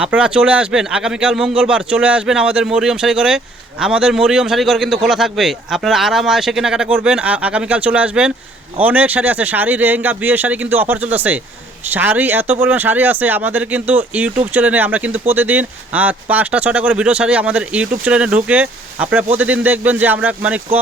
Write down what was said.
আপনারা চলে আসবেন আগামীকাল মঙ্গলবার চলে আসবেন আমাদের মরিয়ম শাড়ি ঘরে। আমাদের মরিয়ম শাড়ি ঘর কিন্তু খোলা থাকবে, আপনারা আরাম আয়েসে কেনাকাটা করবেন। আগামীকাল চলে আসবেন। অনেক শাড়ি আছে, শাড়ি, লেহেঙ্গা, বিয়ের শাড়ি কিন্তু অফার চলতেছে। শাড়ি এত পরিমাণ শাড়ি আছে আমাদের কিন্তু ইউটিউব চ্যানেলে। আমরা কিন্তু প্রতিদিন 5টা 6টা করে ভিডিও ছাড়ি। আমাদের ইউটিউব চ্যানেলে ঢুকে আপনারা প্রতিদিন দেখবেন যে আমরা মানে।